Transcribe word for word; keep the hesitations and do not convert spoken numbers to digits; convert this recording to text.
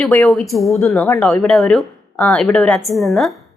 ഉപയോഗിച്ച് ഊതുന്നു. കണ്ടോ, ഇവിടെ ഒരു ഇവിടെ ഒരു അച്ഛൻ നിന്ന്.